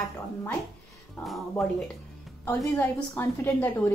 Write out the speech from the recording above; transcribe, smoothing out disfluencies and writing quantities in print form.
On my body weight. Always I was confident that.